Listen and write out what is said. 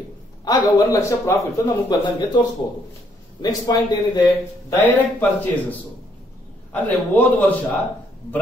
ಆಗ 1 ಲಕ್ಷ ಪ್ರಾಫಿಟ್ ನಮಗೆ ಬಂದಂಗೆ ತೋರಿಸಬಹುದು. ನೆಕ್ಸ್ಟ್ ಪಾಯಿಂಟ್ ಏನಿದೆ? Direct purchases. ಅಂದ್ರೆ ಹೋದ ವರ್ಷ.